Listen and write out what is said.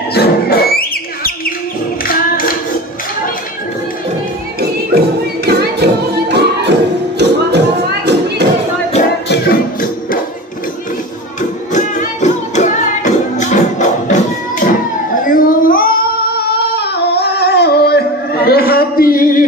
হাতী।